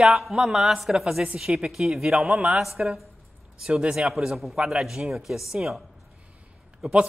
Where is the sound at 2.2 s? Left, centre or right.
Right.